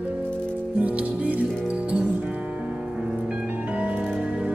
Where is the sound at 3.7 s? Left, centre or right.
Right.